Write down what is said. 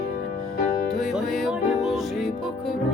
той має Божий покров.